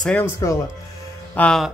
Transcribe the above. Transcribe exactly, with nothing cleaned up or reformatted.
Sam's Cola. Uh,